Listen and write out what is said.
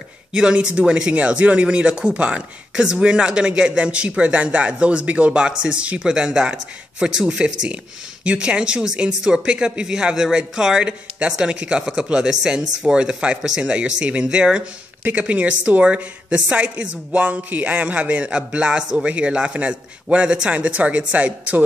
You don't need to do anything else. You don't even need a coupon because we're not going to get them cheaper than that. Those big old boxes cheaper than that for $2.50. You can choose in-store pickup if you have the red card. That's going to kick off a couple other cents for the 5% that you're saving there. Pick up in your store. The site is wonky. I am having a blast over here laughing at one at a time the Target site.